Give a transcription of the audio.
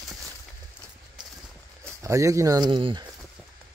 아, 여기는.